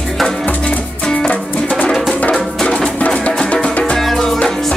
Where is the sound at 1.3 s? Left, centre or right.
Left.